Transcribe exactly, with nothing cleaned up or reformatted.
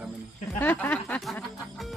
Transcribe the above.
แล้วมัน